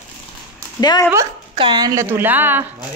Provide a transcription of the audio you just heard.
देवा, हे बघ काय आणलं तुला.